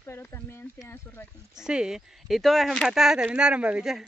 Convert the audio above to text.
Pero también tiene su recompensa. Sí, y todas empatadas terminaron, baby.